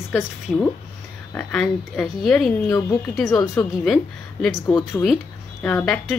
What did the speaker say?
Discussed few, and here in your book it is also given. Let's go through it. Bacteria.